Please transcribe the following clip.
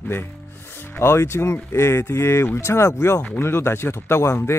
네. 지금 예, 되게 울창하고요. 오늘도 날씨가 덥다고 하는데.